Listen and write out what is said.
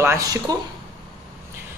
Elástico.